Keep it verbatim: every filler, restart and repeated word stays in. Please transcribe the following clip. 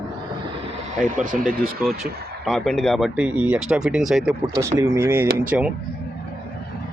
Tyre percentage చూసుకోవచ్చు. Top end కాబట్టి ఈ ఎక్స్ట్రా ఫిట్టింగ్స్ అయితే ఫుట్ రెస్ట్లు ఇవి మేమే చేయించాము.